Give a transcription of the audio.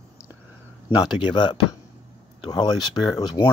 not to give up. The Holy Spirit was warning.